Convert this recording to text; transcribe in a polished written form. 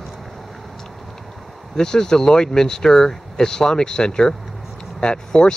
This is the Lloydminster Islamic Center at 4